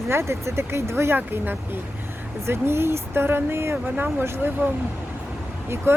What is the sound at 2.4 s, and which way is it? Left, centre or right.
Speech, right.